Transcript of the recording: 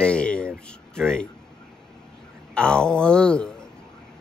Live straight on hood.